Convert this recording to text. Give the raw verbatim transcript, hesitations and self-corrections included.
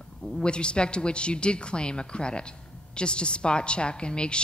with respect to which you did claim a credit, just to spot check and make